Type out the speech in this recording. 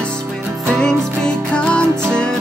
When things become